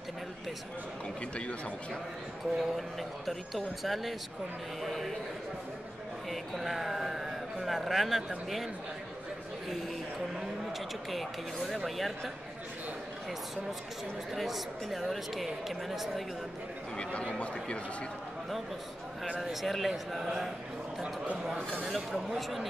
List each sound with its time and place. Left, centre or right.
2.5 s speech: centre
6.3 s speech: centre
11.1 s speech: centre
14.3 s speech: centre
16.9 s a man's voice: left
19.4 s a man's voice: centre
21.8 s speech: centre